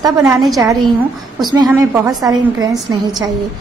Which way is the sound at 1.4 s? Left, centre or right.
Centre.